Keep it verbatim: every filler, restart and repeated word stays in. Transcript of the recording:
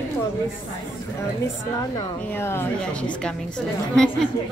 For Miss uh, Miss Lana. Yeah, yeah, she's coming soon.